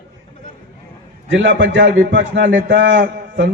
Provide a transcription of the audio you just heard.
જિલ્લા પંચાયત વિપક્ષના નેતા.